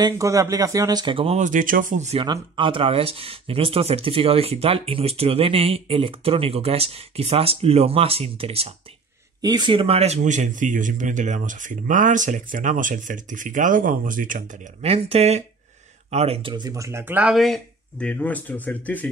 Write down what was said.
Elenco de aplicaciones que, como hemos dicho, funcionan a través de nuestro certificado digital y nuestro DNI electrónico, que es quizás lo más interesante. Y firmar es muy sencillo, simplemente le damos a firmar, seleccionamos el certificado, como hemos dicho anteriormente. Ahora introducimos la clave de nuestro certificado.